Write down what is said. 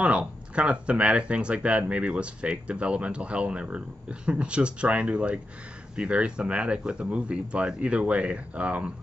I don't know, kind of thematic things like that. Maybe it was fake developmental hell and they were just trying to like be very thematic with the movie. But either way,